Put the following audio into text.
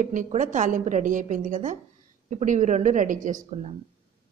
చట్నీకి కూడా తాలింపు రెడీ అయిపోయింది కదా. ఇప్పుడు ఇవి రెండు రెడీ చేసుకున్నాము.